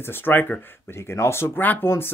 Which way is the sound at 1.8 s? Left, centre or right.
Left.